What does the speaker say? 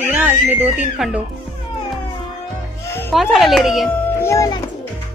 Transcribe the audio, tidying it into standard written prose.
ना इसमें 2-3 खंडो। कौन सा वाला ले रही है? ये वाला।